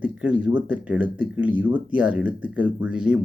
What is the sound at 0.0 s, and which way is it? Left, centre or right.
Speech, centre.